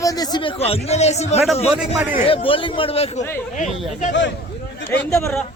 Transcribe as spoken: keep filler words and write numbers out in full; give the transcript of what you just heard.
ಬಂದು ಎಸಿಬೇಕು, ಹಂಗೆಲ್ಲ ಎಸಿಬಾರ್ದು. Madam, bowling ಮಾಡಿ. ಬೌಲಿಂಗ್ ಮಾಡ್ಬೇಕು. ಹಿಂದೆ ಬರ್ರ.